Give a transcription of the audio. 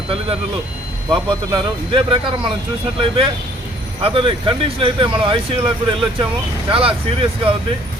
తల్లిదండ్రులు వాపోతున్నారు. ఇదే ప్రకారం మనం చూసినట్లయితే అతని కండిషన్ అయితే మనం ఐసీయూలో కూడా వెళ్ళొచ్చాము, చాలా సీరియస్గా ఉంది.